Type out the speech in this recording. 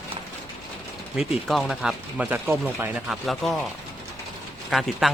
มิติกล้องนะครับ มันจะก้มลงไปนะครับ แล้วก็ การติดตั้ง